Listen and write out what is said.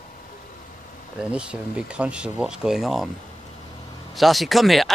The initiative and be conscious of what's going on. Zarsi, come here.